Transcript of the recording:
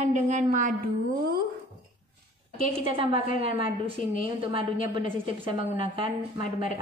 Dengan madu. Oke, kita tambahkan dengan madu sini. Untuk madunya Bunda Sister bisa menggunakan madu merek.